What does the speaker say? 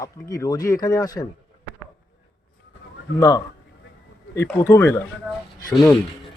আপনি কি রোজই এখানে আসেন? না, এই প্রথম এলাম। শুনুন।